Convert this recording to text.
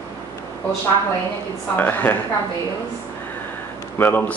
Ou Charlene, aqui do Salão Charlene Cabelos. Como é o nome do